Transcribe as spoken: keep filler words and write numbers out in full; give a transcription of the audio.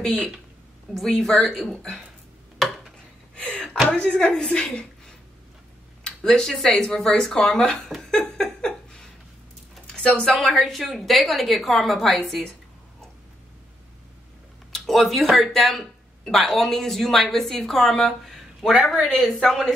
Be revert. I was just gonna say, let's just say it's reverse karma. So if someone hurts you, they're gonna get karma, Pisces. Or if you hurt them, by all means, you might receive karma. Whatever it is, someone is